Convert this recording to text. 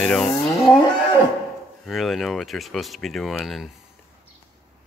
They don't really know what they're supposed to be doing, and